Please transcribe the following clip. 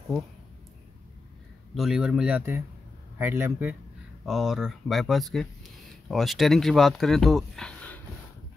को दो लीवर मिल जाते हैं हेडलैम्प के और बाईपास के। और स्टीयरिंग की बात करें तो।